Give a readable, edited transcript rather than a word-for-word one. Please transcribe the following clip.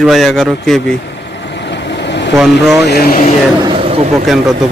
/11 KV 15 MVA উপকেন্দ্র।